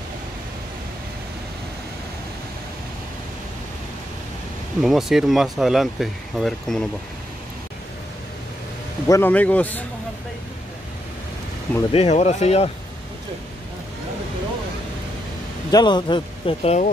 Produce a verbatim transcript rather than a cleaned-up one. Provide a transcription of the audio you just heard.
Vamos a ir más adelante a ver cómo nos va. Bueno, amigos, como les dije, ahora sí ya ya los tragó.